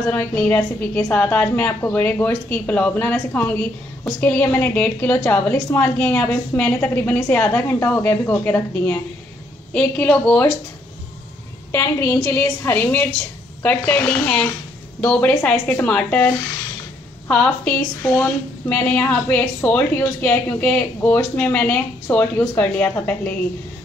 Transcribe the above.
हाज़िर हूँ एक नई रेसिपी के साथ। आज मैं आपको बड़े गोश्त की पुलाव बनाना सिखाऊंगी। उसके लिए मैंने 1.5 किलो चावल इस्तेमाल किए हैं। यहाँ पे मैंने तकरीबन इसे आधा घंटा हो गया भिगो के रख दिए हैं। 1 किलो गोश्त, 10 ग्रीन चिलीज़ हरी मिर्च कट कर ली हैं, 2 बड़े साइज़ के टमाटर, हाफ टी स्पून मैंने यहाँ पे सॉल्ट यूज़ किया है क्योंकि गोश्त में मैंने सॉल्ट यूज़ कर लिया था पहले ही।